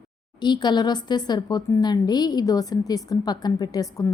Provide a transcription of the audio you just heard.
ఈ కలర్ వస్తే సరిపోతుందండి. ఈ దోశను తీసుకుని పక్కన పెట్టేసుకుందాం.